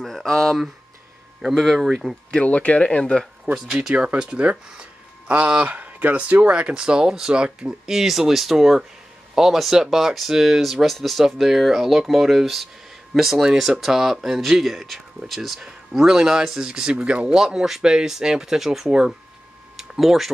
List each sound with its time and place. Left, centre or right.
0.0 s speech: centre
2.3 s speech: left
3.0 s speech: centre
3.7 s speech: centre
17.4 s speech: centre
18.9 s speech: centre
19.8 s a sound: centre